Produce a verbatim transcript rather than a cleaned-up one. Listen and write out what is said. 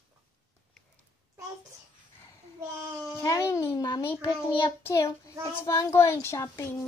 Carry me, Mommy. Pick me up too. It's fun going shopping.